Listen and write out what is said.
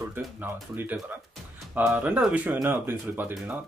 சொல்லிட்டு நான் சொல்லிட்டே வரேன். ரெண்டாவது விஷயம் என்ன அப்படின்னு சொல்லி பார்த்தீங்கன்னா,